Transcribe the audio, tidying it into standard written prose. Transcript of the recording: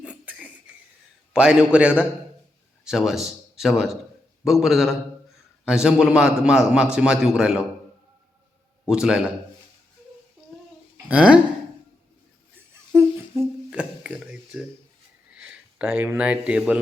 पाय उकर एकदा. शबाश शबाश. बघ बरं जरा. आणि शंभूला मागची माती उकरायला लाव, उचलायला. हां, काय करायचं? टाईम नाही, टेबल.